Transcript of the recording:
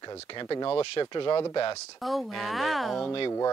Because Campagnolo shifters are the best. Oh, wow. And they only work.